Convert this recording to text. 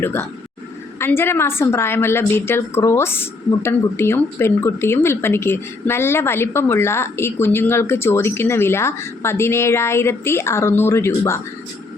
5.5 മാസം പ്രായമുള്ള ബീറ്റൽ ക്രോസ് മുട്ടൻകുട്ടിയും പെൺകുട്ടിയും വിൽപ്പനയ്ക്ക്. നല്ല വലിപ്പമുള്ള ഈ കുഞ്ഞുങ്ങൾക്ക് ചോദിക്കുന്ന വില 17,600 രൂപ.